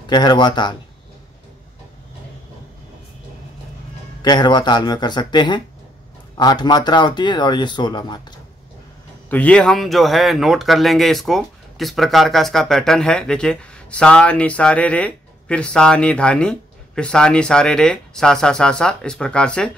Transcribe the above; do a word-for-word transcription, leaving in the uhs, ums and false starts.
कहरवा ताल, कहरवा ताल में कर सकते हैं। आठ मात्रा होती है और ये सोलह मात्रा। तो ये हम जो है नोट कर लेंगे इसको, किस प्रकार का इसका पैटर्न है। देखिए सा नी सा रे रे, फिर सा नी धानी, फिर सा नी सा रे रे, सा सा सा सा, इस प्रकार से।